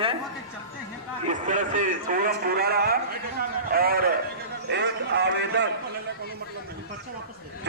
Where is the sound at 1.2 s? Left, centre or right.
Right.